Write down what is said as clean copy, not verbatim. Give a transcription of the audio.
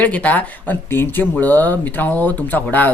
घेता आणि त्यांच्यामुळं मित्रांनो तुमचा होडा.